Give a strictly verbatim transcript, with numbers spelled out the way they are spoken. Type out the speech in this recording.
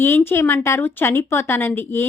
ఏం చేయమంటారు, చనిపోతానంది. ఏం